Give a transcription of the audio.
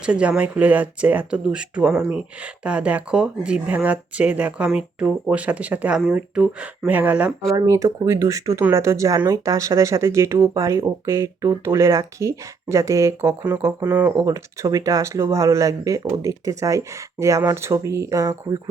জামাই খুলে যাচ্ছে, এত দুষ্টু আমার মেয়ে। তা দেখো জিভ ভেঙাচ্ছে, দেখো আমি একটু ওর সাথে সাথে আমিও একটু ভেঙালাম। আমার মেয়ে তো খুবই দুষ্টু, তোমরা তো জানোই। তার সাথে সাথে যেটুকু পারি ওকে একটু তুলে রাখি, যাতে কখনো কখনো ওর ছবিটা আসলেও ভালো লাগবে। ও দেখতে চায় যে আমার ছবি খুবই।